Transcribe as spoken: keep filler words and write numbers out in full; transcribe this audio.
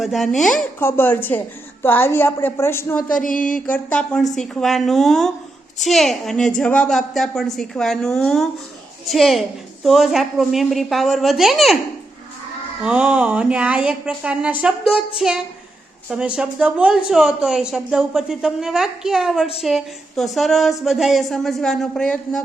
બધાને ખબર છે. તો આવી આપણે પ્રશ્નોત્તરી કરતા પણ શીખવાનું છે અને જવાબ આપતા પણ શીખવાનું છે, તો જ આપણો મેમરી પાવર વધે ને. હા, અને આ એક પ્રકારના શબ્દો જ છે. તમે શબ્દ બોલશો તો એ શબ્દ ઉપરથી તમને વાક્ય આવડશે. તો સરસ બધાએ સમજવાનો પ્રયત્ન.